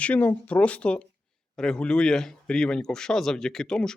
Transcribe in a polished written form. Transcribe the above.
Чином просто регулює рівень ковша завдяки тому, що